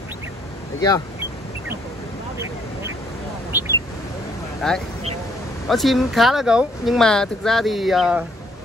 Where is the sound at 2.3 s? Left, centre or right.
Centre.